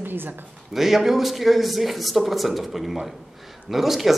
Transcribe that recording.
Близок. Да я белорусский язык 100% понимаю. Но русский.